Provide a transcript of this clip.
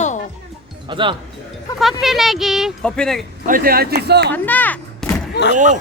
가자. 커피 내기. 커피 내기. 화이팅, 할 수 있어. 간다. 오.